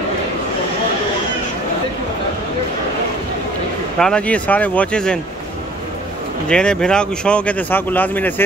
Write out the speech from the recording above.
رانا جی، اے سارے واچز ہن۔ جیڑھے بھرا کوں شوق ہے تے ساکوں لازمی ݙسے۔